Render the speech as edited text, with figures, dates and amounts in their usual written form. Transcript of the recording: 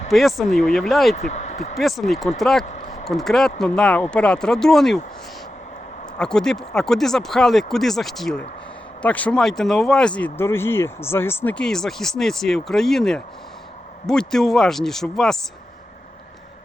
Підписаний, уявляєте, підписаний контракт конкретно на оператора дронів, а куди запхали, куди захотіли. Так що майте на увазі, дорогі захисники і захисниці України, будьте уважні, щоб вас.